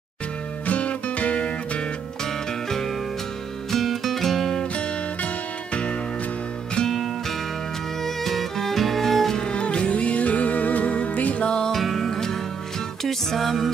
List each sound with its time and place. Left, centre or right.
0.7 s music: left
3.7 s music: centre
4.7 s music: left
6.9 s music: centre
9.5 s music: left
10.2 s music: left
11.4 s music: left
11.7 s music: centre